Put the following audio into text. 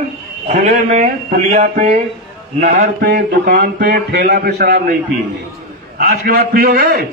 खुले में, पुलिया पे, नहर पे, दुकान पे, ठेला पे शराब नहीं पिएंगे। आज के बाद पियोगे?